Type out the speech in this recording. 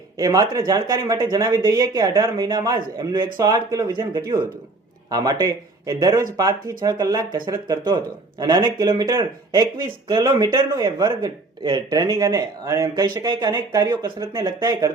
એ માત્ર જાણકારી માટે જણાવી દઈએ કે 18 મહિનામાં જ એમનું 108 કિલો વજન ઘટ્યું હતું. આ માટે એ દરરોજ 5થી 6 કલાક કસરત કરતો હતો અને અનેક કિલોમીટર, 21 કિલોમીટરનું એ વર્ગ ટ્રેનિંગ અને એમ કહી શકાય કે અનેક કાર્યો કસરતને લગતા એ કરતો.